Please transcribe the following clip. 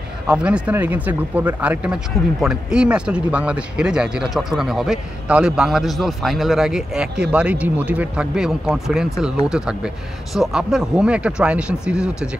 আফগানিস্তানের এগেনস্টে গ্রুপ পর্বের আরেকটা ম্যাচ খুব ইম্পর্টেন্ট। এই ম্যাচটা যদি বাংলাদেশ হেরে যায়, যেটা চট্টগ্রামে হবে, তাহলে বাংলাদেশ দল ফাইনালের আগে একেবারেই ডিমোটিভেট থাকবে এবং কনফিডেন্সের লোতে থাকবে। সো আপনার হোমে একটা try nation series হচ্ছে।